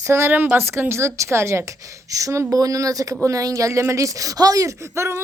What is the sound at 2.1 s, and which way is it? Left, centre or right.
Speech, right.